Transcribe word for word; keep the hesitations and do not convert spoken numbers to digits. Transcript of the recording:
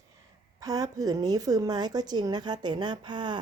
ผ้าผืนนี้ฟืมไม้ก็จริงนะคะ แต่หน้าผ้า